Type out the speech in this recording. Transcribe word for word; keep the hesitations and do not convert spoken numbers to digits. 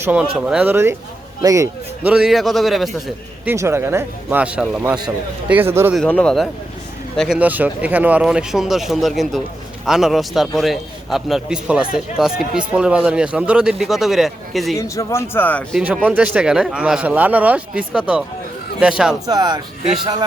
সমান সমান। হ্যাঁ দরদি, নাকি দরদি এটা কত করে বেচতেছে? তিনশো টাকা না? মাশাল্লাহ মাশাল্লাহ। ঠিক আছে দরদি, ধন্যবাদ। হ্যাঁ দেখেন দর্শক, এখানেও আরো অনেক সুন্দর সুন্দর কিন্তু আনারস, তারপরে আপনার পিস ফল আছে। তো আজকে পিস ফলের বাজারে নিয়ে আসলাম। দরদির কত করে কেজি? তিনশো পঞ্চাশ। তিনশো পঞ্চাশ টাকা না? মাশাল্লাহ। আনারস পিস কত? দেশাল পিস।